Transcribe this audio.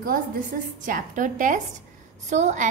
Because this is chapter test, so